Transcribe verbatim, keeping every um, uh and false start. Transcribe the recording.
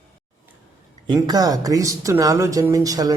ఇంకా క్రీస్తు నాలో జన్మించాలంటే.